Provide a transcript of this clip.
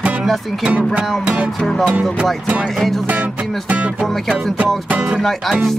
Nothing came around when I turned off the lights. My angels and demons took the form of cats and dogs, but tonight I